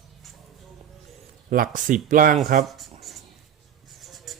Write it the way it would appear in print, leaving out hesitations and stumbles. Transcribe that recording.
หลัก10ล่างครับ